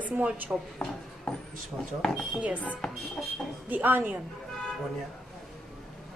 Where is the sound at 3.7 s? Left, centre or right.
Right.